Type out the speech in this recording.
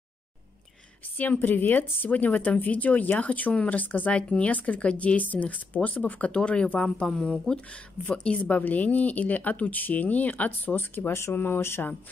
Всем привет! Сегодня в этом видео я хочу вам рассказать несколько действенных способов, которые вам помогут в избавлении или отучении от соски вашего малыша.